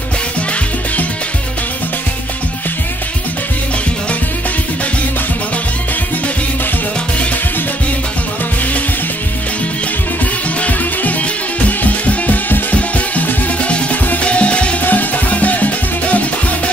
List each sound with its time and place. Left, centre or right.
10.6 s music: left
14.8 s music: left